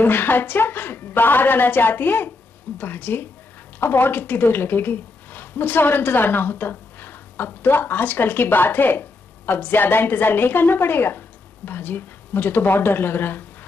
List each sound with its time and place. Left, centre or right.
0.0 s a woman's voice: left